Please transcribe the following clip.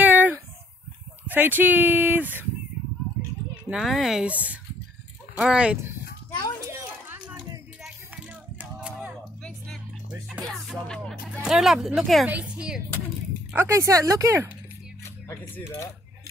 Here. Say cheese. Nice. All right. There, love. Look here. Face here. Okay, so look here. I can see that.